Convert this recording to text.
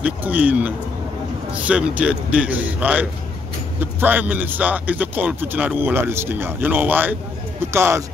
The Queen 70th this, right? The Prime Minister is the culprit in the whole of this thing here. You know why? Because